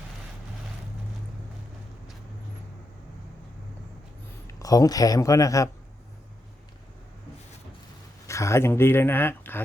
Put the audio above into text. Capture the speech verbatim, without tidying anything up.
ของแถมเขานะครับ ขาอย่างดีเลยนะฮะขา